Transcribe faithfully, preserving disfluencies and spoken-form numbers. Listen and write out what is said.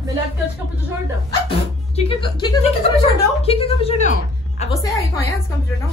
Melhor que o de Campos do Jordão. Que que, que, que, que é Campos do Jordão? Que que é Campos do Jordão? Ah, você aí conhece Campos do Jordão?